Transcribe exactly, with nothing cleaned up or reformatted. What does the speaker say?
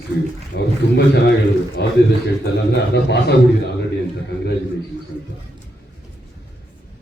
ಅವ್ರು ತುಂಬಾ ಚೆನ್ನಾಗಿ ಹೇಳಿದ್ರು. All the best ಹೇಳ್ತಲ್ಲ ಅಂದ್ರೆ ಅರ್ಧ ಪಾಸ್ ಆಗ್ಬಿಟ್ಟಿದ್ರು ಆಲ್ರೆಡಿ ಅಂತ, ಕಂಗ್ರ್ಯಾಚುಲೇಷನ್ಸ್ ಅಂತ.